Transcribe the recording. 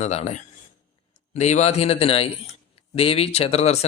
എന്നതാണ്. ദൈവാധീനത്തിനായി ദേവി ക്ഷേത്രദർശനം.